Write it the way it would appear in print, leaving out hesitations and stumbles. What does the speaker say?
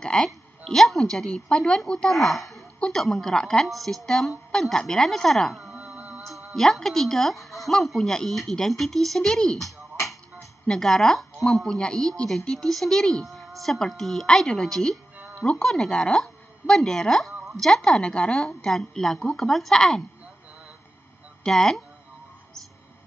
Yang menjadi panduan utama untuk menggerakkan sistem pentadbiran negara. Yang ketiga, mempunyai identiti sendiri. Negara mempunyai identiti sendiri seperti ideologi, rukun negara, bendera, jata negara dan lagu kebangsaan. Dan